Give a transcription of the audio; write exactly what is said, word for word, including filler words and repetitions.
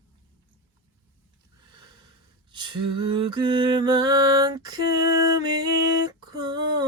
죽을 만큼 잊고.